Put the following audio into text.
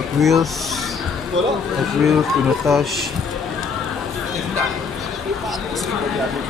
Wheels, Hot Wheels, Pinotage.